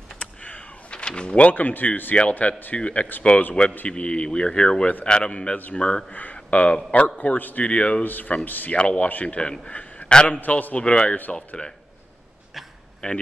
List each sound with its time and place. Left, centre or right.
0.2 s a sound: left
2.3 s a man's voice: left
7.6 s a man's voice: left
8.0 s a man's voice: left
8.7 s a man's voice: left
12.6 s a sound: centre
13.0 s a man's voice: left